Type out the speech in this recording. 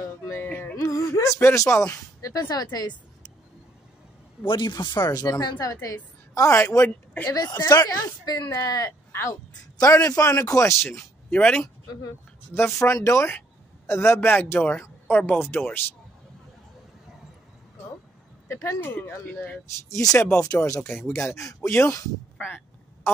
Man. Spit or swallow? Depends how it tastes. What do you prefer? Is what Depends how it tastes. All right. If it's nasty, I'm spitting that out. Third and final question. You ready? Mm-hmm. The front door, the back door, or both doors? Both. Depending on the... You said both doors. Okay, we got it. Well, you? Front.